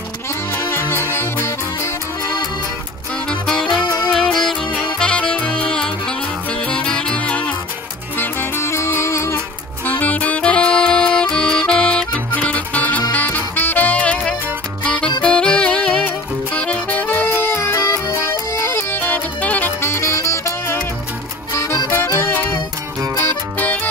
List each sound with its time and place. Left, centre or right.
0.6 s music: left
3.3 s saxophone: centre
4.1 s music: centre
8.2 s music: left
9.8 s music: left
19.8 s music: left